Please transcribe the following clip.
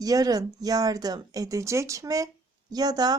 Yarın yardım edecek mi? Ya da